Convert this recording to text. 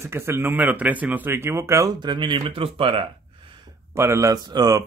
Que es el número 3, si no estoy equivocado, 3 milímetros para las